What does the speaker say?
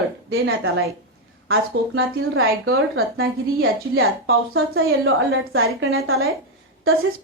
देण्यात आलाय. आज कोकणातील रायगड, रत्नागिरी या जिल्ह्यात पावसाचा येलो अलर्ट जारी करण्यात आलाय. तसेच.